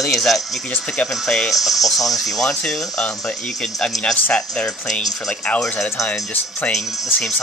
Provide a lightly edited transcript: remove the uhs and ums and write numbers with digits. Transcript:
Is that you could just pick up and play a couple songs if you want to, but you could, I mean, I've sat there playing for like hours at a time, just playing the same song.